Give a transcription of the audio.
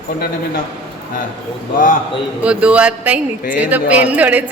কোনটা নেবে না? হ্যাঁ, বাহ। ও দোয়ারটাই নিচ্ছে, তো পেন ধরেছে।